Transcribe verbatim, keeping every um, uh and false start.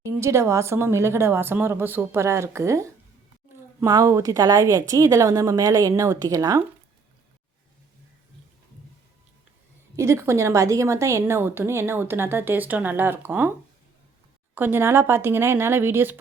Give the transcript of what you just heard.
இஞ்சிட வாசமும் மிளகுட வாசமும் ரொம்ப சூப்பராக இருக்குது. மாவு ஊற்றி தளாவியாச்சு. இதில் வந்து நம்ம மேலே எண்ணெய் ஊற்றிக்கலாம். இதுக்கு கொஞ்சம் நம்ம அதிகமாக தான் எண்ணெய் ஊற்றணும். எண்ணெய் ஊற்றினா தான் டேஸ்ட்டும் நல்லாயிருக்கும். கொஞ்ச நாளாக பார்த்தீங்கன்னா என்னால் வீடியோஸ்.